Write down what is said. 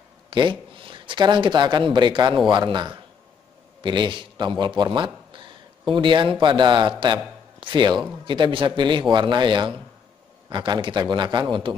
Oke, sekarang kita akan berikan warna. Pilih tombol format. Kemudian pada tab fill, kita bisa pilih warna yang akan kita gunakan untuk